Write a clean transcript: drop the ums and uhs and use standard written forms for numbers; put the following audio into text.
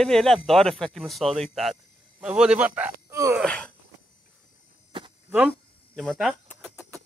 Ele adora ficar aqui no sol deitado. Mas eu vou levantar. Vamos levantar?